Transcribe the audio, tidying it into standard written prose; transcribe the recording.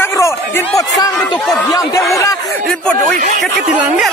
Ro in pot sang tu pot hiam te ula in pot ui ka ti lang.